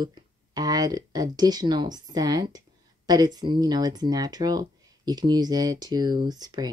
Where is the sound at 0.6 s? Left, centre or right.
Centre.